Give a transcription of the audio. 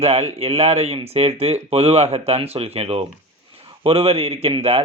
என்றால் எல்லாரையும் சேர்த்து பொதுவாகத்தான் சொல்கிறோம். ஒருவர் இருக்கின்றார்.